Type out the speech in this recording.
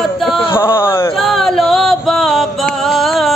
चलो बाबा।